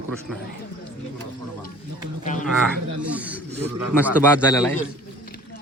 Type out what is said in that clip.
कृष्ण आहे. हा, मस्त भात झालेला आहे.